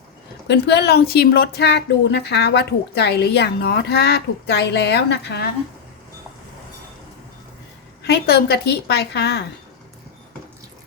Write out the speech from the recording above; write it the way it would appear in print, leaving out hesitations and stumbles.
เพื่อนๆลองชิมรสชาติดูนะคะว่าถูกใจหรือยังเนาะถ้าถูกใจแล้วนะคะ ให้เติมกะทิไปค่ะ